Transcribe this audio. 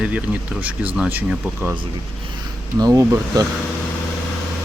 Невірні трошки значення показують. На обертах.